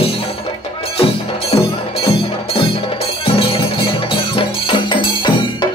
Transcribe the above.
(no speech)